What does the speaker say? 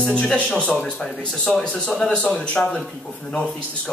It's a traditional song, this, by the way. It's another song of the travelling people from the northeast of Scotland.